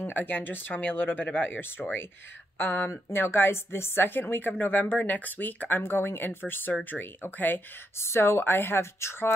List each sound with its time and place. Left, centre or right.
0.0 s speech: left
2.9 s speech: left
8.0 s speech: left